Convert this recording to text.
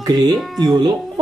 Grey, yellow.